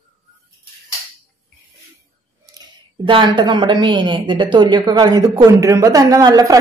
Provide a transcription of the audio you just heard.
ഇതാണ് നമ്മുടെ മീന്. ഇതിന്റെ തൊലിയൊക്കെ കളഞ്ഞ് ഇത് കൊണ്ടുവരുമ്പോ തന്നെ നല്ല